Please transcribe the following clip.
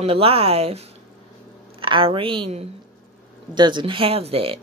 On the live, Irene doesn't have that.